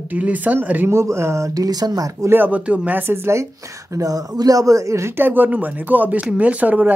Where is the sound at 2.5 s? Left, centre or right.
Right.